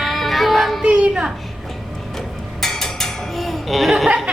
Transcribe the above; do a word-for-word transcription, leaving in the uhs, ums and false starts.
กวนตีนอ่ะ